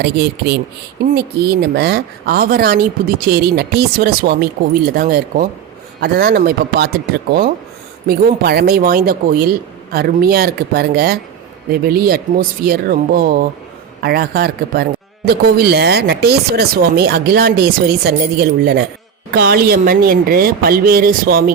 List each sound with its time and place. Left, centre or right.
0.0 s a woman's voice: right